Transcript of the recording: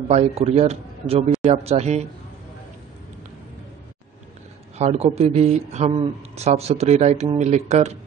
Bye courier, जो भी आप चाहें। हार्ड कॉपी भी हम साफ़ सुथरी राइटिंग में लिखकर।